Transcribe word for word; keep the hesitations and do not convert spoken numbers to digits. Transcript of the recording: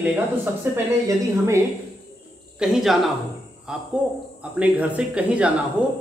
मिलेगा। तो सबसे पहले यदि हमें कहीं जाना हो, आपको अपने घर से कहीं जाना हो।